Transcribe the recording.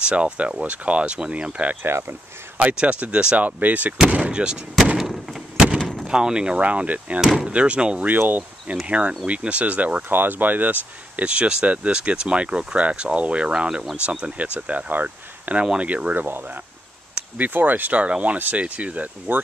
Itself that was caused when the impact happened. I tested this out basically by just pounding around it, and there's no real inherent weaknesses that were caused by this. It's just that this gets micro cracks all the way around it when something hits it that hard, and I want to get rid of all that. Before I start, I want to say too that working